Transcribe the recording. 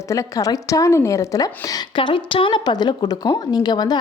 கரெக்டான நேரத்தில் கரெக்டான பதிலை கொடுக்கும். நீங்கள் வந்து.